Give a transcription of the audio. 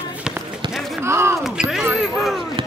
Yeah, good move.